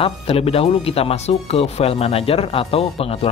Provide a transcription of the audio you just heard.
Terlebih dahulu kita masuk ke File Manager atau pengaturan.